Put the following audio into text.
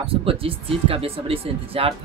आप सबको जिस चीज़ का बेसब्री से इंतजार था।